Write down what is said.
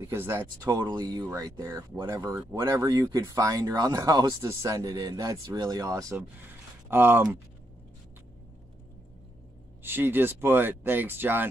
Because that's totally you right there. Whatever you could find around the house to send it in. That's really awesome. She just put, thanks, John.